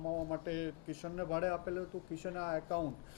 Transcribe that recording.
કમાવા માટે કિશનને ભાડે આપેલું હતું. કિશને આ એકાઉન્ટ